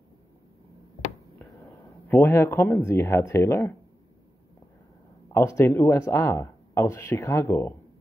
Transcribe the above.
Woher kommen Sie, Herr Taylor? Aus den USA, aus Chicago.